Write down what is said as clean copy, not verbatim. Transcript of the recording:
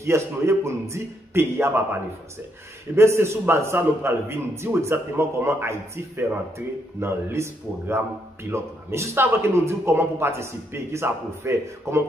Kiyès nou ye pou n di peyi a pa pale fransè? Ebyen, se sou baz sa nou pral vin di w egzakteman kòman Ayiti fè rantre nan lis pwogram pilòt la. Men jis avan ke nou di w kòman pou patisipe, kisa pou fè, kòman.